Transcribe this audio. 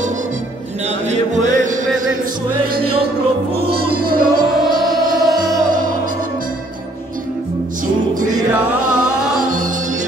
Nadie vuelve del sueño profundo. Sufrirá.